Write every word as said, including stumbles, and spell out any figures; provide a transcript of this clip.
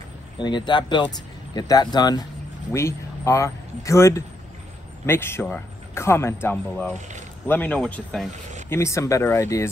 Gonna get that built, get that done. We are good. Make sure, comment down below. Let me know what you think. Give me some better ideas.